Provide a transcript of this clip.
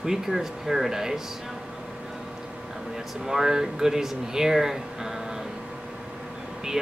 Tweaker's Paradise. We got some more goodies in here.